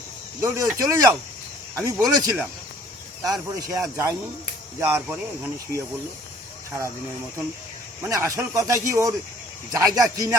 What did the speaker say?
দৌড়ে চলে যাও, আমি বলেছিলাম। তারপরে সে আর যায়নি। যাওয়ার পরে ওখানে শুয়ে পড়লো সারাদিনের মতন। মানে আসল কথা কি, ওর জায়গা কিনা।